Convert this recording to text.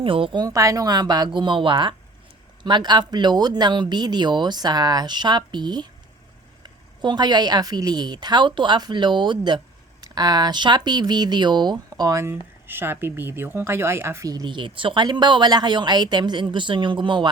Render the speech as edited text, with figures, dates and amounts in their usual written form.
Nyo kung paano nga ba gumawa, mag-upload ng video sa Shopee kung kayo ay affiliate. How to upload Shopee video on Shopee video kung kayo ay affiliate. So, halimbawa wala kayong items and gusto nyong gumawa.